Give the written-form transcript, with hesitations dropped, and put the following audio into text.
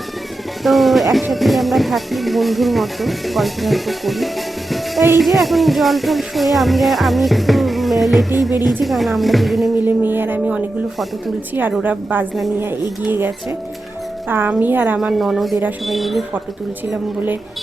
তো একসাথেই আমরা থাকি বন্ধুর মতো, গল্প গল্প করি। তাই এই যে এখন জল টল সয়ে আমি একটু লেটেই বেরিয়েছি, কারণ আমরা দুজনে মিলে মেয়ে আর আমি অনেকগুলো ফটো তুলছি, আর ওরা বাজনা নিয়ে এগিয়ে গেছে। তা আমি আর আমার ননদেরা সবাই মিলে ফটো তুলছিলাম বলে।